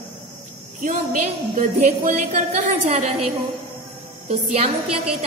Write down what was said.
क्यों बे गधे को लेकर कहाँ जा रहे हो? तो श्यामू क्या कहता?